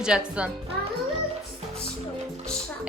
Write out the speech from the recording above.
Yapacaksın.